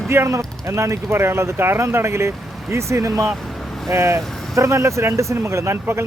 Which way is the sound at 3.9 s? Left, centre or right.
Right.